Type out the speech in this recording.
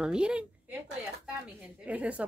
Miren. Esto ya está, mi gente. Ese.